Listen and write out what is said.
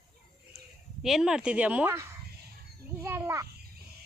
ಏನು ಮಾಡ್ತಿದ್ಯಾ ಅಮ್ಮು? ಗಿಡಲ್ಲ.